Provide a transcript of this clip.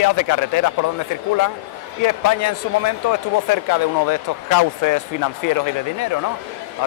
De carreteras por donde circulan, y España en su momento estuvo cerca de uno de estos cauces financieros y de dinero, ¿no?